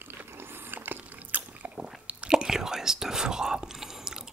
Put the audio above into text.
Et le reste fera.